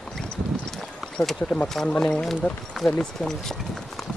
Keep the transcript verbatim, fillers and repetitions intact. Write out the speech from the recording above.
छोटे छोटे मकान बने हुए हैं अंदर वैलीज के अंदर।